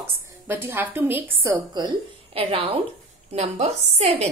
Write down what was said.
But you have to make circle around number 7.